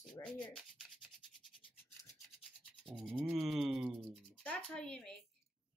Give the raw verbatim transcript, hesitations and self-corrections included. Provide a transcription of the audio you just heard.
See right here. Ooh. That's how you make.